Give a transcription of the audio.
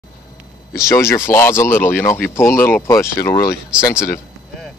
It shows your flaws a little, you know. You pull a little push, it'll really sensitive. Yeah.